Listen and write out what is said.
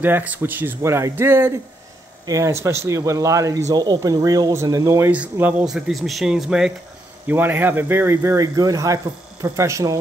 Decks, which is what I did, and especially with a lot of these open reels and the noise levels that these machines make, you want to have a very, very good, high professional.